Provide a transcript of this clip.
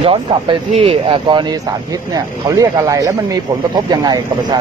ย้อนกลับไปที่กรณีสารพิษเนี่ยเขาเรียกอะไรและมันมีผลกระทบยังไงกับประชา